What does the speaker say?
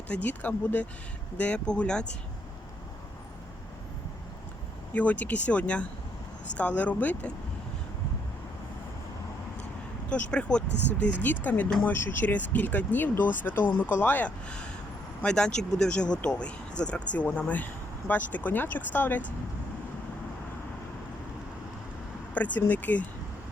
Та діткам буде де погуляти. Його тільки сьогодні стали робити. Тож приходьте сюди з дітками. Думаю, що через кілька днів до Святого Миколая майданчик буде вже готовий з атракціонами. Бачите, конячок ставлять працівники.